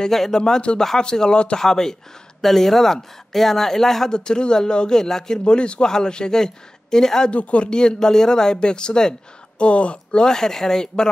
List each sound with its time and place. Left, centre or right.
0.3 s speech: left
4.1 s speech: left
5.4 s a man's voice: left
7.2 s a man's voice: left
7.7 s speech: left
9.6 s speech: left
10.2 s speech: centre